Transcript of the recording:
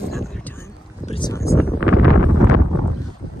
That other time, but it's not as loud.